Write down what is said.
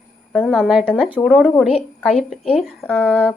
അപ്പോൾ ഇത് നന്നായിട്ടൊന്ന് ചൂടോടുകൂടി കൈ ഈ